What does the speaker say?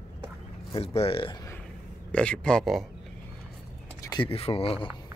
It's bad. That's your pop off to keep you from.